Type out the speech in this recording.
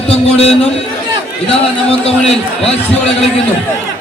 പോത്തൻകോട് നിന്നും ഇതാ നമുക്ക് മുന്നിൽ വാശിയോടെ കളിക്കുന്നു.